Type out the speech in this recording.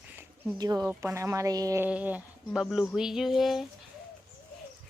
જો પણ અમારે બબલું હુઈ ગયું છે.